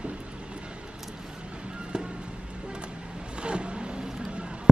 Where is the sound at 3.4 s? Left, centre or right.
Right.